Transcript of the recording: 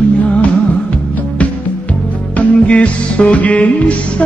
안개 속에.